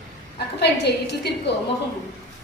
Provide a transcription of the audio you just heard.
అక్క పైన చెయ్యి, ఇట్లా తిరుక్కో మొహము.